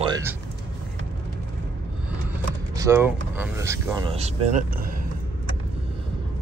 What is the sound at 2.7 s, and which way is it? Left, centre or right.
Speech, centre.